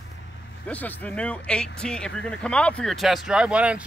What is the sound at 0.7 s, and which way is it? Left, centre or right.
Speech, centre.